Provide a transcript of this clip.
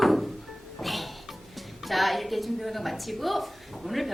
네. 자, 이렇게 준비 운동 마치고 오늘.